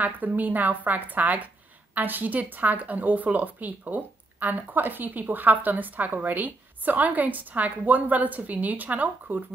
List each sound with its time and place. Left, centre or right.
0.0 s a woman's voice: right